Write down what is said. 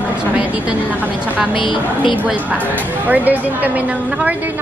Siya, kaya dito na lang kami. Tsaka may table pa. Order din kami ng, naka-order na.